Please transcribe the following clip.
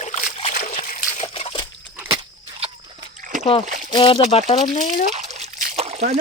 ఎవరిదో బట్టలు ఉన్నాయి ఈడ.